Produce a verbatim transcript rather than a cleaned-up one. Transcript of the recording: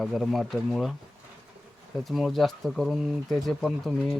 गरमाटामुळं. त्याच्यामुळं जास्त करून त्याचे पण तुम्ही.